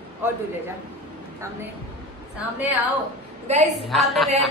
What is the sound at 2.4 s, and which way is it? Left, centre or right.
Speech, centre.